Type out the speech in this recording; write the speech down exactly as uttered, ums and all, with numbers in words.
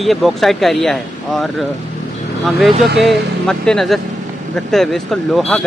ये बॉक्साइट का एरिया है और अंग्रेज़ों के मद्देनज़र रखते हुए इसको लोहा।